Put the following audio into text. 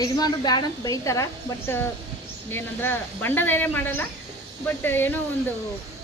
ಯಜಮಾನ್ರು ಬ್ಯಾಡ ಅಂತ ಬೈತಾರ, ಬಟ್ ಏನಂದ್ರೆ ಬಂಡ ಧೈರ್ಯ ಮಾಡಲ್ಲ. ಬಟ್ ಏನೋ ಒಂದು.